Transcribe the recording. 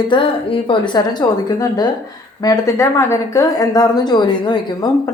ഇത് ഈ പോലീസുകാരൻ ചോദിക്കുന്നുണ്ട്, മേഡത്തിന്റെ മകനക്ക് എന്തായിരുന്നു ജോലി എന്ന് ചോദിക്കുമ്പം.